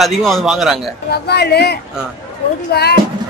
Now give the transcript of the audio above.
அதிகமாக வந்து வாங்குறாங்க? வவ்வால், கொடுவா.